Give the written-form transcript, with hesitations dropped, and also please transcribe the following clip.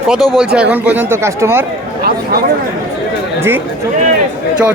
কত বলছে এখন পর্যন্ত কাস্টমার? জি।